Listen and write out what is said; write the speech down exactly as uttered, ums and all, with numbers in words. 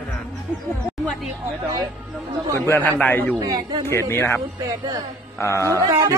เพื่อนๆท่านใดอยู่เขตนี้นะครับ เอ่อที่